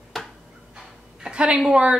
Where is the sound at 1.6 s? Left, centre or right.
Right.